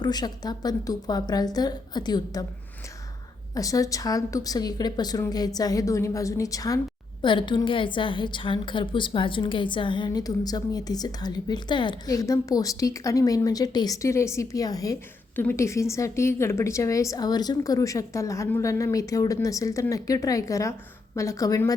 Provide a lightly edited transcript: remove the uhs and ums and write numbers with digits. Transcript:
शकता, पण तूप वापराल तर अतिउत्तम. असं छान तूप सगळीकडे पसरून घ्यायचं आहे. दोन्ही बाजूनी छान परतून घ्यायचं आहे, छान खरपूस भाजून घ्यायचं आहे आणि तुमचं मेथीचे थालीपीठ तयार. एकदम पौष्टिक आणि मेन म्हणजे टेस्टी रेसिपी आहे. तुम्ही टिफिनसाठी गडबडीच्या वेळेस आवर्जून करू शकता. लहान मुलांना मेथी आवडत नसेल तर नक्की ट्राय करा. मला कमेंटमध्ये.